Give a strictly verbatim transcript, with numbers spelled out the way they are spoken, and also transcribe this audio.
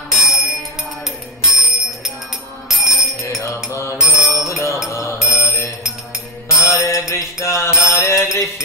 Hare Rama Rama Rama Hare Hare Krishna Hare Krishna.